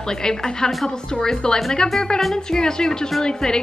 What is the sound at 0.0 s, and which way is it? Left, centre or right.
A woman's voice, left.